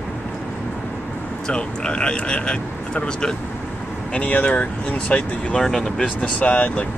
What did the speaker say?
So I thought it was good. Any other insight that you learned on the business side, like